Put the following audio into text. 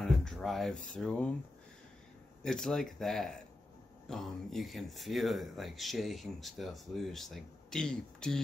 To drive through them. It's like that. You can feel it like shaking stuff loose, like deep, deep.